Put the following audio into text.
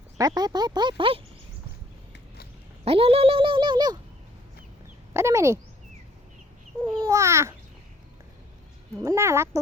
ไปไปไปไปไป ไปเร็วเร็วเร็วเร็วเร็วเร็ว ไปได้ไหมนี่ ว้า มันน่ารักตรง